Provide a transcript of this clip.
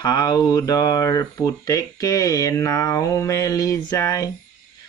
সাউদৰ পুতেকে নাও মেলি যায়।